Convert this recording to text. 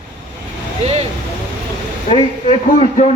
এই 21 জন।